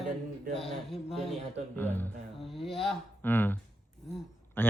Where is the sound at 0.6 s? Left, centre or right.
Centre.